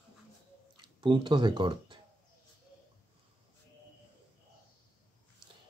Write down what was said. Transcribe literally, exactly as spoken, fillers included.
Puntos de corte.